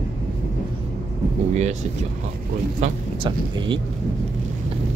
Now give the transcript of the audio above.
5月19号，瑞芳站尾。